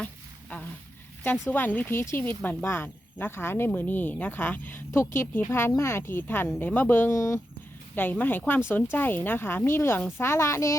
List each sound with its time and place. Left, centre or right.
1.2 s speech: left
7.2 s speech: left
7.9 s speech: left